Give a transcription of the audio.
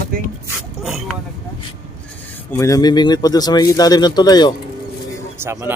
May namimingwit pa doon sa may ilalim ng tulay, oh. Sama na.